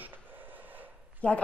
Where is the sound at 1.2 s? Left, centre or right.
Left.